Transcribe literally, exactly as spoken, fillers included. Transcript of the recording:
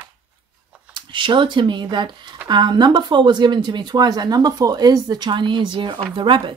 show to me that um, number four was given to me twice, and number four is the Chinese year of the rabbit.